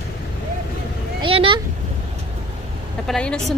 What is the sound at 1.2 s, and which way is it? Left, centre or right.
Speech, centre.